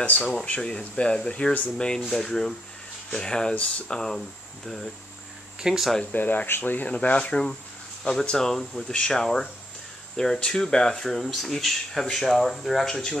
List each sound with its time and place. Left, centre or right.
0.0 s speech: left
0.6 s speech: centre
2.0 s speech: centre; by 4.0 s left
4.6 s speech: centre
5.6 s speech: centre
6.1 s speech: left
8.0 s speech: centre